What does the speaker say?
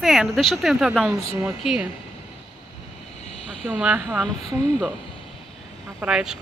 Vendo? Deixa eu tentar dar um zoom aqui. Aqui o mar lá no fundo, ó. A praia de